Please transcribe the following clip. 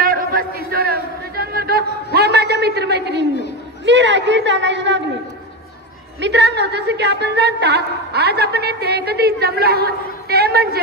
उपस्थित सर्व गुरुजन वर्ग व माझ्या मित्रमैत्रिणींनो, मी राजवीर तानाजी नागणे. मित्रांनो, जसं की आपण जाणता, आज आपण येथे एकत्रित जमलो आहोत ते म्हणजे.